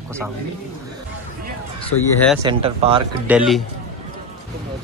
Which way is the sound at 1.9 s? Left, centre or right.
Left.